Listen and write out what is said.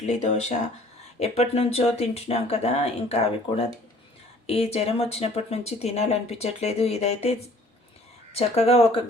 ఇడ్లీ, దోశ ఎప్పటి నుంచో తింటున్నాం కదా, ఇంకా అవి కూడా ఈ జ్వరం వచ్చినప్పటి నుంచి తినాలనిపించట్లేదు. ఇదైతే చక్కగా ఒక